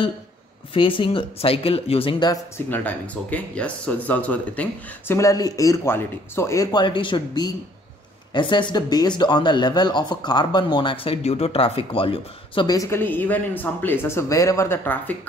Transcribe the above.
Facing cycle using the signal timings. Okay, yes, so this is also a thing. Similarly, air quality. So air quality should be assessed based on the level of a carbon monoxide due to traffic volume. So basically, even in some places wherever the traffic